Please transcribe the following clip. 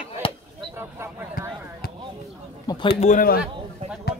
24ហើយបាទ។